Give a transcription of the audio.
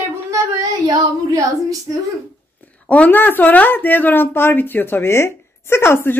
Bunda böyle yağmur yazmıştım. Ondan sonra deodorantlar bitiyor tabii. Sık Aslıcığım.